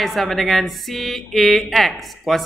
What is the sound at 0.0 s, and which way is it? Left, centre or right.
Speech, centre.